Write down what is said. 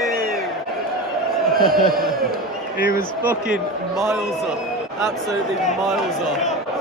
He was fucking miles off. Absolutely miles off.